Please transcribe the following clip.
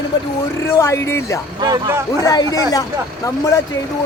പറ്റി ഒരു ഐഡിയ ഇല്ല, ഒരു ഐഡിയ ഇല്ല. നമ്മളെ ചെയ്തു.